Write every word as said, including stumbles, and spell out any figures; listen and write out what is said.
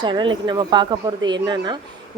Channel. இன்றைக்கி நம்ம பார்க்க போகிறது என்னென்னா,